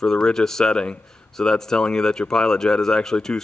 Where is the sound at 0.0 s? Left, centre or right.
Centre.